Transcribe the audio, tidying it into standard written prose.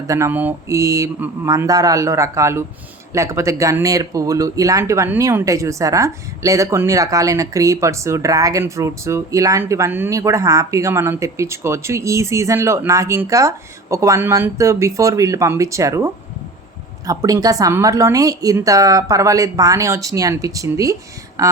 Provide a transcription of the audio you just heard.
వర్ధనము, ఈ మందారాల్లో రకాలు, లేకపోతే గన్నేరు పువ్వులు, ఇలాంటివన్నీ ఉంటాయి చూసారా. లేదా కొన్ని రకాలైన creepers, dragon fruits, ఇలాంటివన్నీ కూడా హ్యాపీగా మనం తెప్పించుకోవచ్చు. ఈ సీజన్లో నాకు ఇంకా ఒక 1 మంత్ బిఫోర్ వీళ్ళు పంపించారు. అప్పుడు ఇంకా సమ్మర్లోనే ఇంత పర్వాలేదు బాగానే వచ్చినాయి అనిపించింది.